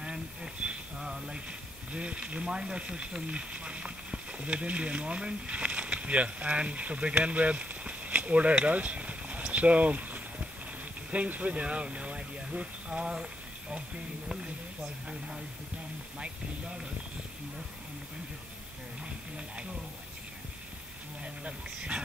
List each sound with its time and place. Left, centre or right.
0.0 s a sound: centre
1.9 s speech: right
15.0 s speech: centre
21.2 s speech: right